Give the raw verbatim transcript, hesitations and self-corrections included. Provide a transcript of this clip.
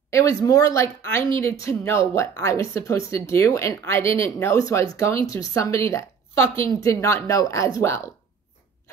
It was more like I needed to know what I was supposed to do, and I didn't know, so I was going to somebody that fucking did not know as well.